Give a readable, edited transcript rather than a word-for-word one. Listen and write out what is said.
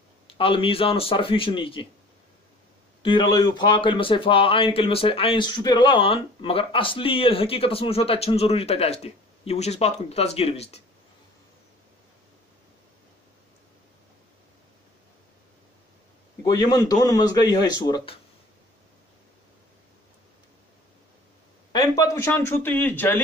الميزان الصرفی چھُنہٕ یہِ کینٛہہ۔ تُہۍ رلٲیِو فا کلمس سۭتۍ فا، عین کلمس سۭتۍ عین، سُہ چھُو تُہۍ رلاوان، مگر اصلی ییٚلہِ حقیٖقتس منٛز وٕچھو، تتہِ چھُنہٕ ضروٗری تتہِ آسہِ تہِ۔ یہِ وٕچھ اَسہِ پتھ کُن تہِ تصغیٖر وِزِ تہِ۔ گوٚو یِمن دۄن منٛز گٔے یِہے صوٗرت۔ امہِ پتہٕ وٕچھان چھُو تُہۍ یہِ جلی۔